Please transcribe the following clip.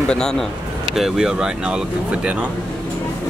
Banana. Okay, we are right now looking for dinner.